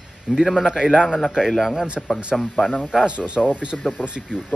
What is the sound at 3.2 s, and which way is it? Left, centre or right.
Speech, left.